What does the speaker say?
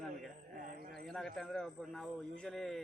ನಮಗೆ ಈಗ ಏನಾಗುತ್ತೆ ಅಂದರೆ, ಒಬ್ಬರು ನಾವು ಯೂಶಲಿ.